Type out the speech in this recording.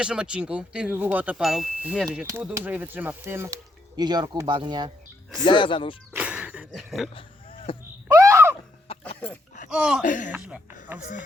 Dzisiejszym odcinku tych dwóch oto panów zmierzy się, kto dłużej wytrzyma w tym jeziorku, bagnie. Jaja za nóż. O, nie, źle.